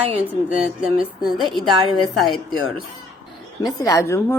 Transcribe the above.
Yönetimi denetlemesine de idari vesayet diyoruz. Mesela.